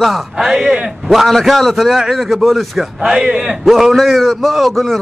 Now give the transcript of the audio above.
Waxaana ka hadla taliyaha ciidanka booliska, wuxuuna yidhi ma ogolin.